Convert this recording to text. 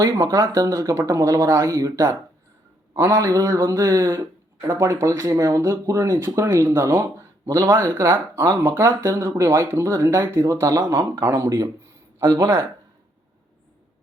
போய் மக்களால் தேர்ந்தெடுக்கப்பட்ட முதல்வராகி விட்டார். ஆனால் இவர்கள் வந்து எடப்பாடி பழனிசாமி வந்து குருணி சுக்கிரனில் இருந்தாலும் முதல்வராக இருக்கிறார். ஆனால் மக்களால் தேர்ந்தெடுக்கக்கூடிய வாய்ப்பு என்பது 2026 நாம் காண முடியும். அதுபோல்.